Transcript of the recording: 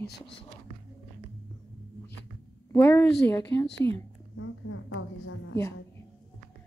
He's so slow. Where is he? I can't see him. No, I cannot. Oh, he's on that side.